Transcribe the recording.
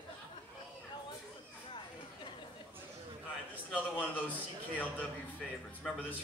All right, this is another one of those CKLW favorites. Remember this